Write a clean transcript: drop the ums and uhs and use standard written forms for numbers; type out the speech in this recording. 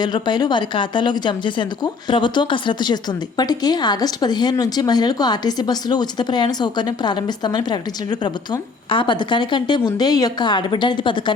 రూపాయలు వారి ఖాతాలోకి జమ చేసేందుకు ప్రభుత్వం కసరత్తు చేస్తుంది. ఇప్పటికే ఆగస్టు 15 నుంచి మహిళలకు ఆర్టీసీ బస్సులో ఉచిత ప్రయాణ సౌకర్యం ప్రారంభిస్తామని ప్రకటించినటువంటి ప్రభుత్వం ఆ పథకానికంటే ముందే ఈ యొక్క ఆడబిడ్డ నిధి పథకాన్ని